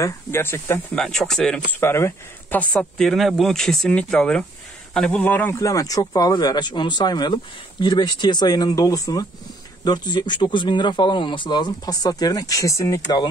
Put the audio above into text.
Gerçekten ben çok severim Superb'i. Passat yerine bunu kesinlikle alırım. Hani bu Laron Clement çok pahalı bir araç. Onu saymayalım. 1.5 TSI'nin dolusunu 479 bin lira falan olması lazım. Passat yerine kesinlikle alın.